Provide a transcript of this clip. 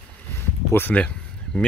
После.